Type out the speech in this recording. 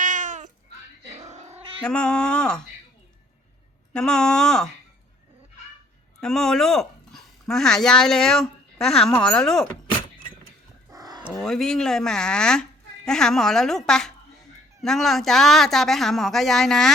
นะโม นะโม นะโมลูก มาหายายเร็ว ไปหาหมอแล้วลูก โอ้ยวิ่งเลยหมา ไปหาหมอแล้วลูกไป นั่งรอจ้าจ้าไปหาหมอกับยายนะ